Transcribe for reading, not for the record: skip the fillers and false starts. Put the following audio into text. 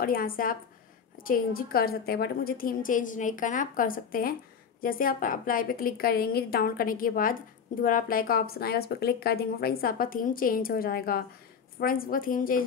और यहाँ से आप चेंज कर सकते हैं, बट मुझे थीम चेंज नहीं करना, आप कर सकते हैं। जैसे आप अप्लाई पे क्लिक करेंगे, डाउनलोड करने के बाद दोबारा अप्लाई का ऑप्शन आएगा, उस पर क्लिक कर देंगे फ्रेंड्स, आपका थीम चेंज हो जाएगा। फ्रेंड्स आपका थीम चेंज।